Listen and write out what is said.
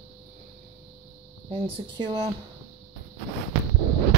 And secure.